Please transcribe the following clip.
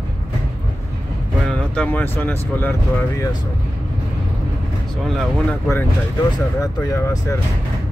Bueno, no estamos en zona escolar todavía, son las 1:42, al rato ya va a ser.